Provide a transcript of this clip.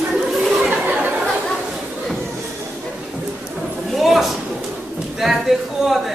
Мошку, де ти ходиш?